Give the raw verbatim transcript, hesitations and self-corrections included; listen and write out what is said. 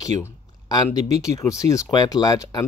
Q. And the B Q you could see is quite large, and